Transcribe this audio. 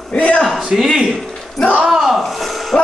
Via! Sì! No!